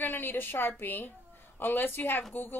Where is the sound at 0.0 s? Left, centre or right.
Left.